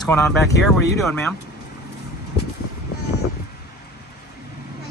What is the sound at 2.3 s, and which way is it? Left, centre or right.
Vehicle, left.